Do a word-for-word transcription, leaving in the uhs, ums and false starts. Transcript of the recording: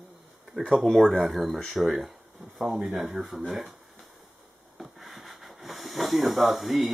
Got a couple more down here I'm going to show you. Follow me down here for a minute. You've seen about these.